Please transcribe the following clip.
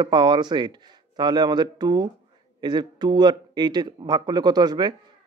পাওয়ার আছে 8। তাহলে আমাদের 2, এই যে 2 আর 8-এ ভাগ করলে কত আসবে?